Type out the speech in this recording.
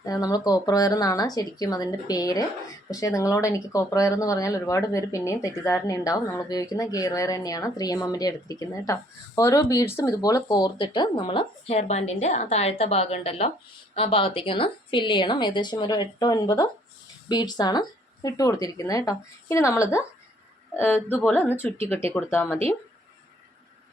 നമ്മൾ copper wire എന്നാണ് ശരിക്കും അതിന്റെ പേര്. പക്ഷേ നിങ്ങളോട് എനിക്ക് കോപ്പർ വയർ എന്ന് പറഞ്ഞാൽ ഒരുപാട് പേര് പിന്നെയും തെറ്റിദ്ധാരണയുണ്ടാവും. നമ്മൾ ഉപയോഗിക്കുന്ന ഗിയർ വയർ തന്നെയാണ് 3 mmന്റെ എടുത്തിരിക്കുന്നത് കേട്ടോ. ഓരോ ബീഡ്സും ഇതുപോലെ കോർത്തിട്ട് നമ്മൾ ഹെയർ ബാൻഡിന്റെ ആ താഴത്തെ ഭാഗം ഉണ്ടല്ലോ, ആ ഭാഗത്തേക്കൊന്ന് ഫില്ല് ചെയ്യണം. ഏകദേശം ഒരു 8ഓ 9ഓ ബീഡ്സാണ് ഇട്ട് കൊടുത്തിരിക്കുന്നത് കേട്ടോ. ഇനി നമ്മളിത് ഇതുപോലെ ഒന്ന് ചുറ്റി കെട്ടി കൊടുത്താൽ മതി.